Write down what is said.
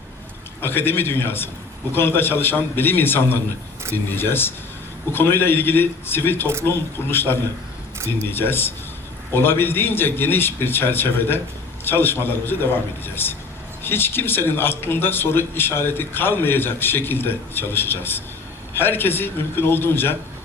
Akademi dünyasını, bu konuda çalışan bilim insanlarını dinleyeceğiz. Bu konuyla ilgili sivil toplum kuruluşlarını dinleyeceğiz. Olabildiğince geniş bir çerçevede çalışmalarımızı devam edeceğiz. Hiç kimsenin aklında soru işareti kalmayacak şekilde çalışacağız. Herkesi mümkün olduğunca